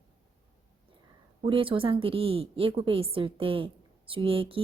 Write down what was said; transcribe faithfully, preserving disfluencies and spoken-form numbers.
우리의 조상들이 애굽에 있을 때 주의